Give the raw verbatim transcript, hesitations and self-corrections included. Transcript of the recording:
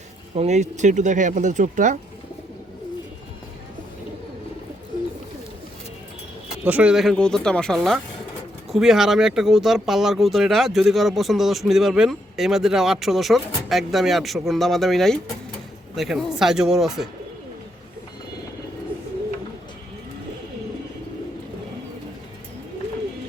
এবং এই একটু দেখাই আপনাদের চোখটা। দর্শক দেখেন কবুতরটা মাশাআল্লাহ খুবই হারামি একটা কবুতর, পাল্লার কবুতর এটা। যদি কারো পছন্দ দর্শক নিতে পারবেন। এই মাদিটা আটশো দর্শক, একদমই আটশো, কোনো দামাদামি নাই। দেখেন সাইজও বড় আছে।